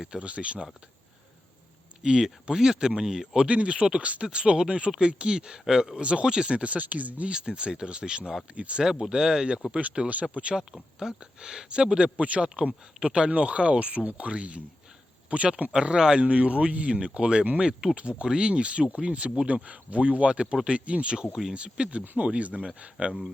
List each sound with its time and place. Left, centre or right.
0.2 s speech: right
2.0 s speech: centre
3.4 s speech: right; by 6.0 s centre
6.0 s speech: right
7.3 s speech: right
8.8 s speech: centre
9.7 s speech: right
10.5 s speech: centre
16.2 s speech: right
17.6 s speech: centre